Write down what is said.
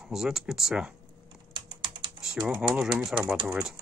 Z и C. Все, он уже не срабатывает.